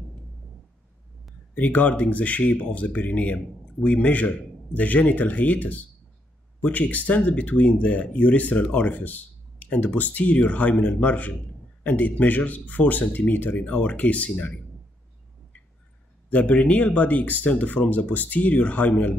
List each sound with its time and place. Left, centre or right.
1.5 s speech: left
16.3 s speech: left